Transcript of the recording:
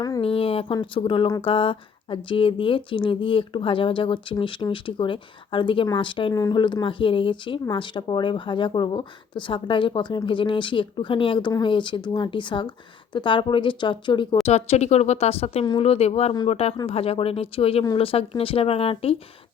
নিয়ে এখন শুকনো লঙ্কা আর জিরে দিয়ে চিনি দিয়ে একটু ভাজা ভাজা করছি মিষ্টি মিষ্টি করে। আর ওদিকে মাছটায় নুন হলুদ মাখিয়ে রেখেছি, মাছটা পরে ভাজা করব। তো শাকটা যে প্রথমে ভেজে নিয়েছি, একটুখানি একদম হয়েছে দু আঁটি শাক। তো তারপরে যে চচ্চড়ি করবো, তার সাথে মূলো দেবো। আর মূলোটা এখন ভাজা করে নিচ্ছি। ওই যে মূলো শাক কিনেছিলাম এক আঁটি।